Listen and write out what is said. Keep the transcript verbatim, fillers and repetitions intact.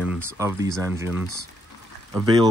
Of these engines available.